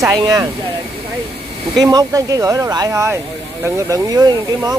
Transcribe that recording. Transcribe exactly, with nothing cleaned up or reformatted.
Say nha. Ký mốt đến ký rưỡi đâu lại thôi. Đừng đừng dưới ký mốt.